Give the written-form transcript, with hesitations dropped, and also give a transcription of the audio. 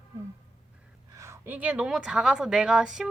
이게 너무 작아서 내가